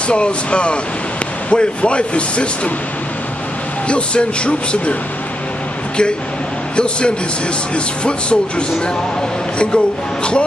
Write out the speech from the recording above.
Esau's way of life, his system, he'll send troops in there, okay? He'll send his foot soldiers in there and go claw.